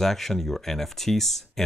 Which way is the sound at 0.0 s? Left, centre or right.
Centre.